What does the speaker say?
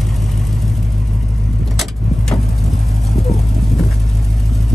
(no speech)